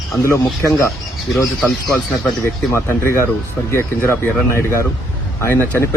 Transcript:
అందులో ముఖ్యంగా ఈరోజు తలుచుకోవాల్సినటువంటి వ్యక్తి మా తండ్రి గారు స్వర్గీయ కింజరాపు ఎర్రన్నాయుడు గారు. ఆయన చనిపోయిన